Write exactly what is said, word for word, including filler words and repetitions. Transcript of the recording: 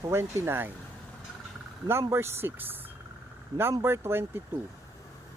twenty-nine, number six, number twenty-two.